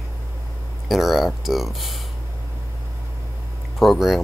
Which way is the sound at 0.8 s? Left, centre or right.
Centre.